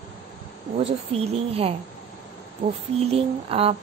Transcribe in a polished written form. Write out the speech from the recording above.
वो जो फीलिंग है, वो फीलिंग आप।